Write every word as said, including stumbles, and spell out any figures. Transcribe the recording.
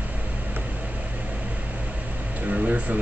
Turner Learfield.